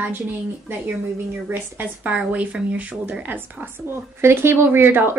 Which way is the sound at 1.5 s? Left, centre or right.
Right.